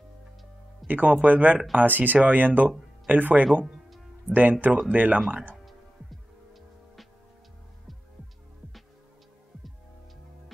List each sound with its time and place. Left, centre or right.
0.8 s speech: right